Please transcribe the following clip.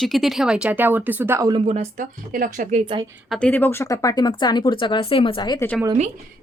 किती ठेवायच्या त्यावरती सुद्धा अवलंबून असतं, हे लक्षात घ्यायचं आहे. आता इथे बघू शकता, पाठीमागचा आणि पुढचा गळा सेमच आहे, त्याच्यामुळे मी